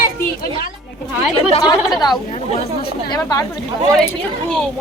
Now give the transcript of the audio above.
বার করে দাও, এবার বার করে দিবা।